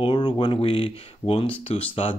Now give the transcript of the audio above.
Or when we want to study.